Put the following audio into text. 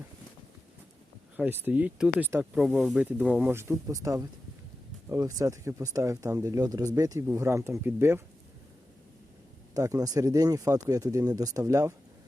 Хай стоїть. Тут ось так пробував бити, думав, може, тут поставити. Але все-таки поставив там, де льод розбитий, був, грам там підбив. Так, на середині фатку я туди не доставляв.